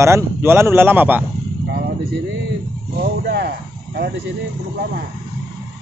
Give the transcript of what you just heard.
Jualan udah lama, Pak? Kalau di sini, oh udah. Kalau di sini belum lama.